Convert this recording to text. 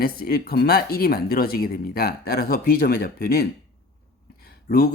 1,1이 만들어지게 됩니다. 따라서 B점의 좌표는 로그.